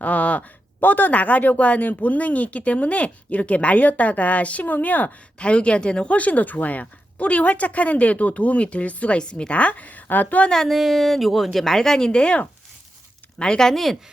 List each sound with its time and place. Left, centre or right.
0.0 s speech: left
10.5 s a woman's voice: centre